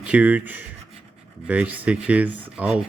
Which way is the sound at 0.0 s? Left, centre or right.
Centre.